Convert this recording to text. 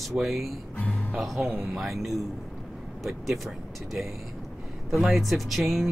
Sway, a home I knew, but different today. The lights have changed.